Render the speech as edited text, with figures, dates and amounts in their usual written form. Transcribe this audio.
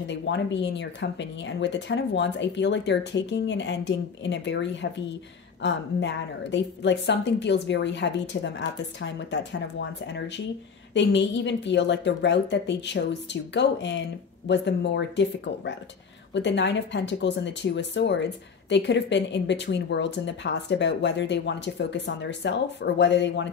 They want to be in your company. And with the Ten of Wands, I feel like they're taking an ending in a very heavy manner. They like something feels very heavy to them at this time with that Ten of Wands energy. They may even feel like the route that they chose to go in was the more difficult route. With the Nine of Pentacles and the Two of Swords, they could have been in between worlds in the past about whether they wanted to focus on their self or whether they wanted